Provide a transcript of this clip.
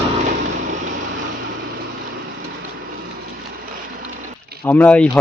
আমরা এই